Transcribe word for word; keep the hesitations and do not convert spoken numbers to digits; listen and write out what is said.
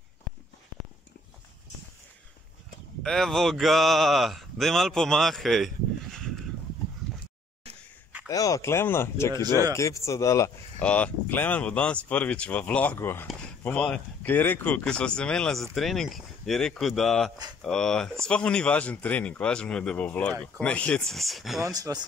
Evo ga, daj malo pomahaj. Evo, Klemna, čakaj, ja, kepco dala. Uh, Klemen bo danes prvič v vlogu. Po mojem, ko je rekel, ko sva se menila za trening, je rekel, da uh, sploh mu ni važen trening, važno mu je, da bo v vlogu. Ja, Ne, hecam se. Končno.